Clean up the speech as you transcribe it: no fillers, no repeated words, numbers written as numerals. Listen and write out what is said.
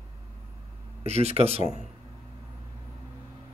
Jusqu'à 100.